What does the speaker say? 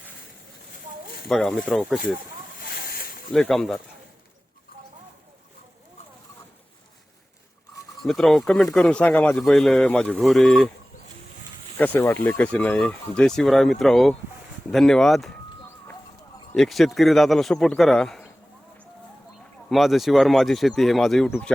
बघा मित्र कसे आहेत, लय कामदार. मित्र, कमेंट करून सांगा माझे बैल, माझे घोरे कसे वाटले, कसे नाही. जय शिवराय मित्र हो, धन्यवाद. एक शेतकरी दादाला सपोर्ट करा. माझं शिवार माझी शेती हे माझं यूट्यूब.